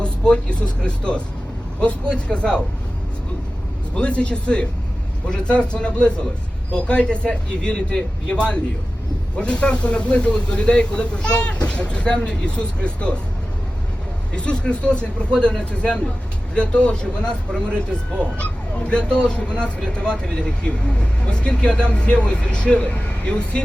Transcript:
Господь Ісус Христос. Господь сказав: збулися часи, Боже Царство наблизилось, покайтеся і вірите в Євангелію. Боже Царство наблизилось до людей, коли прийшов на цю землю Ісус Христос. Ісус Христос, Він приходив на цю землю для того, щоб нас примирити з Богом, для того, щоб нас врятувати від гріхів. Оскільки Адам з Євою зрішили, і усі